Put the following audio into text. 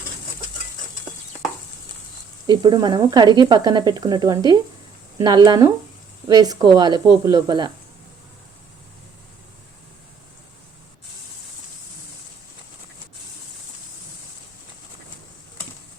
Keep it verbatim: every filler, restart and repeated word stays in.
ఇప్పుడు మనము కడిగి పక్కన పెట్టుకున్నటువంటి నల్లను వేసుకోవాలి పోపు లోపల.